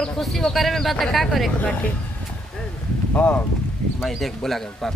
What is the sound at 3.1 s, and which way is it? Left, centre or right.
Speech, left.